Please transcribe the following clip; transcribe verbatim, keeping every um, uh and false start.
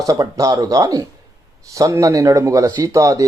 ఆశపడ్డారు గాని సన్నని నడుముగల సీతాదేవి.